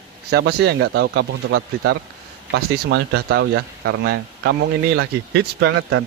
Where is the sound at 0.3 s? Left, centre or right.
Right.